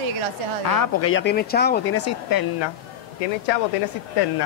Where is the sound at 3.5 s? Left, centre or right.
Left.